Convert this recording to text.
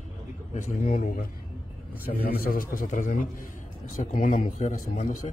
Es el mismo lugar. Salieron esas dos cosas atrás de mí. Es como una mujer asomándose.